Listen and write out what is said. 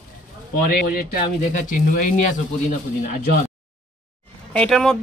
পরে প্রজেক্টটা আমি দেখাচ্ছি, এই নিয়ে আসো পুদিনা, পুদিনা আর জল। এটার মধ্যে।